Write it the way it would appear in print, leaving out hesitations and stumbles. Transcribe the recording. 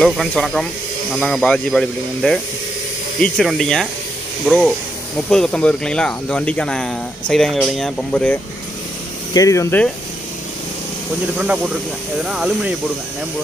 Hello friends, வணக்கம். நான் தாங்க பாலாஜி பாடி பில்டிங் வந்து ஈச்சர் வண்டிங்க ப்ரோ. 3019 இருக்கு இல்லைங்களா, அந்த வண்டிக்கான சைடு ஆங்கிள் விலைங்க. பம்பரு கேரியர் வந்து கொஞ்சம் டிஃப்ரெண்ட்டாக போட்டிருக்குங்க. எதுனா அலுமினியம் போடுங்க, நேம்.